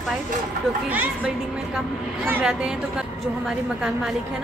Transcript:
पाए, क्योंकि जिस बिल्डिंग में हम रहते हैं तो जो हमारे मकान मालिक है ना।